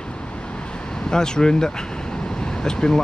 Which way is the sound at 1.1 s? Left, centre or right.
Centre.